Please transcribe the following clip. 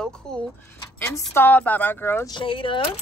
Cool. Installed by my girl Jada.